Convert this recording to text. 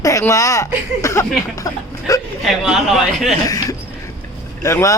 แทงมา แทงม้าลอย แทงมา